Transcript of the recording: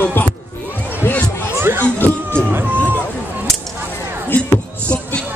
Battlefield, here's perhaps what you could do. You put something